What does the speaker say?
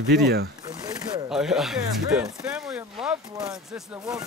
Video. Hey there, friends, family, and loved ones. This is the world's